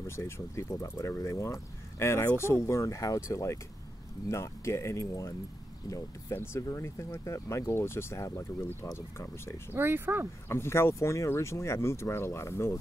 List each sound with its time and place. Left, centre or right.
0.0 s speech: left
6.3 s speech: left
9.7 s speech: right
10.5 s speech: left